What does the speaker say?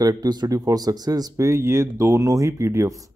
Collective study for success, इस पर ये दोनों ही PDF।